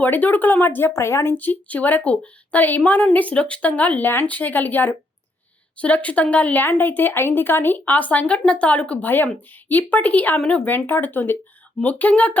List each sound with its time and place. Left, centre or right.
0.0 s speech: left
10.7 s speech: left